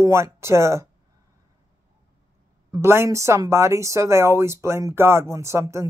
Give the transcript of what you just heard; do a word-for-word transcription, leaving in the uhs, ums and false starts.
Want to blame somebody, so they always blame God when something's